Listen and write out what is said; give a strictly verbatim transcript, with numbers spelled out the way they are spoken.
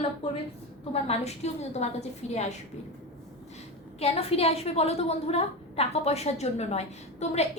করবে, তোমার মানুষটিও কিন্তু তোমার কাছে ফিরে আসবে। কেন ফিরে আসবে বলো তো বন্ধুরা? টাকা পয়সার জন্য নয়। তোমরা।